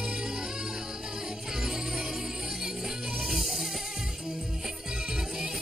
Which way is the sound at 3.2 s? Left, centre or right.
Centre.